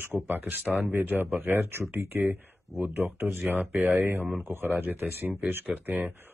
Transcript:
को पाकिस्तान भेजा बगैर छुट्टी के। वो डॉक्टर्स यहाँ पे आए, हम उनको खराज तहसीन पेश करते हैं।